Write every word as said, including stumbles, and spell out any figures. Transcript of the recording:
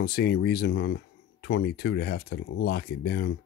Don't see any reason on twenty-two to have to lock it down.